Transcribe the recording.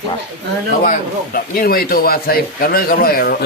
เขาว่า ยินไว้ตัวว่าใส่กันเลยก็ร้อย